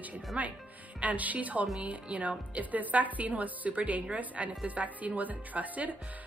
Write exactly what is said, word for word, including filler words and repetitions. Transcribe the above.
Changed my mind. And she told me, you know, if this vaccine was super dangerous and if this vaccine wasn't trusted,